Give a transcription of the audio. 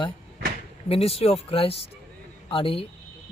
Ministry of Christ आणि.